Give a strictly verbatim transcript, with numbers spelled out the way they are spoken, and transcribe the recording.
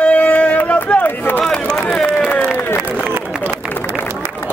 ¡Un aplauso!